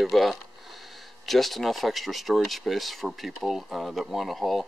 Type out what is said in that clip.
Just enough extra storage space for people that want to haul.